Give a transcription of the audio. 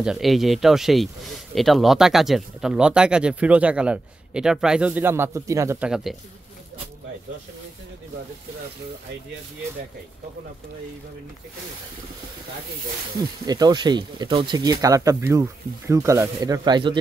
এই যে এটাও সেই, এটা লতা কাজের, এটা লতা কাজের ফিরোজা কালার, এটার প্রাইসও দিলাম মাত্র 3000 টাকাতে। ভাই 10-এর নিচে যদি বাজেট করে আপনার আইডিয়া দিয়ে দেখাই, তখন আপনারা এইভাবে নিচে কেন থাকেন? এটাও সেই, এটা হচ্ছে গিয়ে কালারটা blue, blue colour, এটার প্রাইসও।